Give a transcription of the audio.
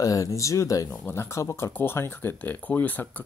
20代の半ばから後半にかけて、こういう錯覚